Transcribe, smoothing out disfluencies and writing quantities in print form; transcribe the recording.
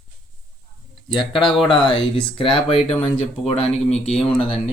ఎక్కడ కూడా ఇది స్క్రాప్ ఐటమ్ అని చెప్పుకోవడానికి మీకు ఏమి ఉండదండి.